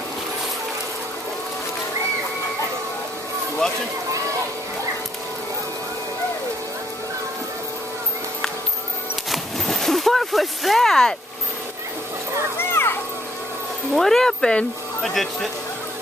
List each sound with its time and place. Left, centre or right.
9.3 s a sound: centre
12.5 s children playing: left
13.9 s speech: centre